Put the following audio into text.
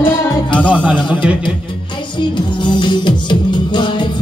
啊，多謝晒梁公子。